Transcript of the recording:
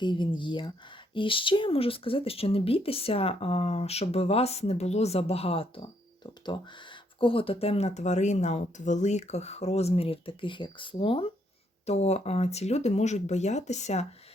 Він є. І ще я можу сказати, що не бійтеся, щоб вас не було забагато. Тобто, в кого тотемна тварина от великих розмірів, таких як слон, то ці люди можуть боятися.